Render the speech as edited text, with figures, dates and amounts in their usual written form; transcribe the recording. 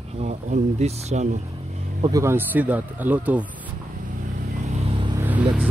On this channel. Hope you can see that a lot of.